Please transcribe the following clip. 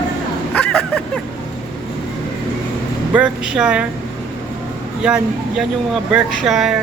Berkshire. Yan yung mga Berkshire.